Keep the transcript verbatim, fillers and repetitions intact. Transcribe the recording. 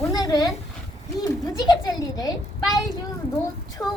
오늘은 이 무지개 젤리를 빨주, 노초,